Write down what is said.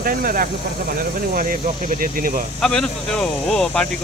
क्वारेन्टाइनमा राख्नुपर्छ भनेर पनि उहाँले वक्तव्य दिनुभयो। अब हेर्नुहोस्, त्यो हो पार्टीको।